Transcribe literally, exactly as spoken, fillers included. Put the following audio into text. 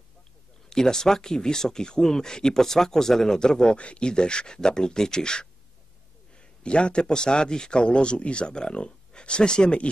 I na svaki visoki hum i pod svako zeleno drvo ideš da bludničiš. Ja te posadih kao lozu izabranu, sve sjeme.